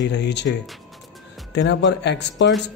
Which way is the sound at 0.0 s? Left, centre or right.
Left.